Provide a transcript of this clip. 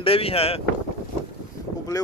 अंडे भी हैं उबले।